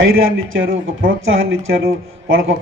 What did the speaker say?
ధైర్యాన్ని ఇచ్చారు, ఒక ప్రోత్సాహాన్ని ఇచ్చారు, వాళ్ళకు.